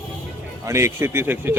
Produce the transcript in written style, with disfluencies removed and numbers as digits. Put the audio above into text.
आणि 130, 140.